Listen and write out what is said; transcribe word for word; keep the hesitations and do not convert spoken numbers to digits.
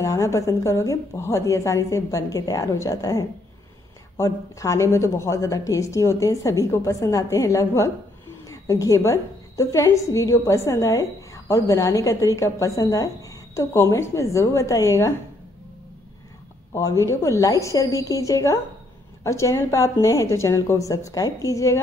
बनाना पसंद करोगे। बहुत ही आसानी से बन के तैयार हो जाता है और खाने में तो बहुत ज़्यादा टेस्टी होते हैं, सभी को पसंद आते हैं लगभग घेवर। तो फ्रेंड्स, वीडियो पसंद आए और बनाने का तरीका पसंद आए तो कमेंट्स में ज़रूर बताइएगा और वीडियो को लाइक शेयर भी कीजिएगा और चैनल पर आप नए हैं तो चैनल को सब्सक्राइब कीजिएगा।